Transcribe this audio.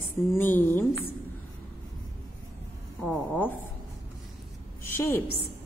Names of shapes.